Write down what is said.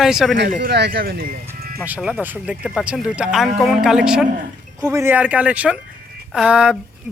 হিসাবে নিলে। জোড়া হিসাবে নিলে। মাশাআল্লাহ, দর্শক দেখতে পাচ্ছেন দুইটা আনকমন কালেকশন, খুবই রেয়ার কালেকশন।